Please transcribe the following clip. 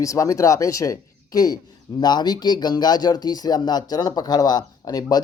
વિશ્વામિત્ર આપે છે કે નાવિકે ગંગાજળથી શ્રીરામના ચરણ પખાળવા અને.